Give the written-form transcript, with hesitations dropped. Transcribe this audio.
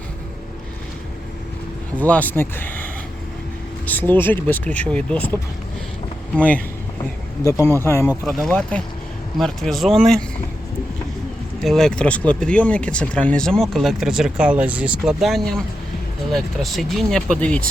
Власник служить, безключовий доступ. Ми допомагаємо продавати. Мертві зони, електросклопідйомники, центральний замок, електродзеркала зі складанням, електросидіння. Подивіться.